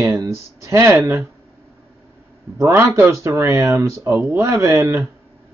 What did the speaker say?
10. Broncos to Rams, 11.